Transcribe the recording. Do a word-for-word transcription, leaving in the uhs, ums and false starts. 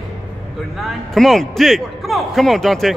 thirty-nine. Come on, dig. forty. Come on. Come on, Dante.